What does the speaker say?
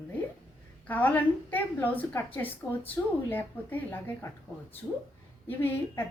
కావాలంటే blouse cut చేసుకోవచ్చు, లేకపోతే ఇలాగే కట్టుకోవచ్చు. ఇవి పెద్ద.